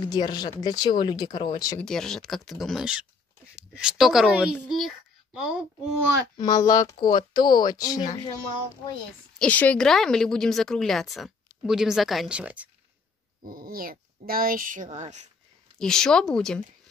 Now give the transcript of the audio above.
Держат? Для чего люди коровочек держат, как ты думаешь? Что корова? Из них молоко. Молоко, точно. У них же молоко есть. Еще играем или будем закругляться? Будем заканчивать? Нет, давай еще раз. Еще будем?